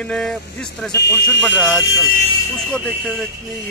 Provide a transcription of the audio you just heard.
जिस तरह से पोल्यूशन बढ़ रहा है आजकल, उसको देखते हुए।